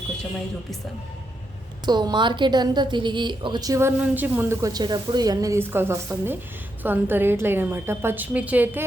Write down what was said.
కొంచెం అవి చూపిస్తాను. సో మార్కెట్ అంతా తిరిగి ఒక చివరి నుంచి ముందుకు వచ్చేటప్పుడు ఇవన్నీ తీసుకోవాల్సి వస్తుంది. సో అంత రేట్లు అయినమాట. పచ్చిమిర్చి అయితే.